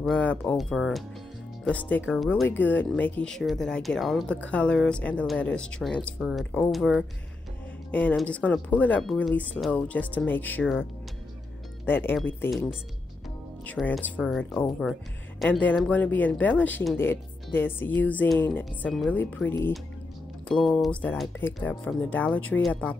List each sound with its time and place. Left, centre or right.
0.0 s speech: centre